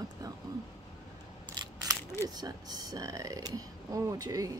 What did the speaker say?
Like that one. What does that say? Oh, geez.